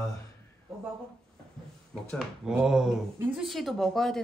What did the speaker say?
뭐 먹어. 먹자. 와우. 민수 씨도 먹어야 돼.